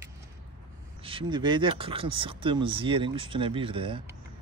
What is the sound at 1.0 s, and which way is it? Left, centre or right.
Speech, centre.